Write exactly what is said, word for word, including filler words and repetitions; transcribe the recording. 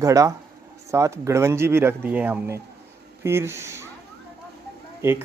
घड़ा साथ गड़वंजी भी रख दिए हैं हमने। फिर एक।